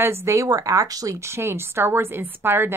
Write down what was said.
They were actually changed. Star Wars inspired them.